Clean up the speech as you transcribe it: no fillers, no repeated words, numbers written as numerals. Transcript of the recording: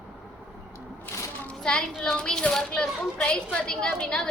Sorry ஃபுல்லாவுமே இந்த ஒர்க்கில் இருக்கும். ப்ரைஸ் பார்த்தீங்க அப்படின்னா.